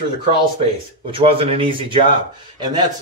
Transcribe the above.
Through the crawl space, which wasn't an easy job. And that's